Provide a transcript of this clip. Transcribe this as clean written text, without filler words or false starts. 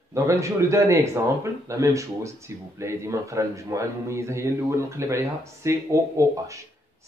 Donc غنمشيو le dernier exemple, la même chose s'il vous plaît. ديما نقرا المجموعة المميزة هي الأول نقلب عليها COOH.